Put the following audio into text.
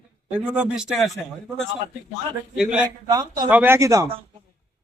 এগুলো 20 টাকা শো। এগুলো সব এগুলো দাম, সব একই দাম।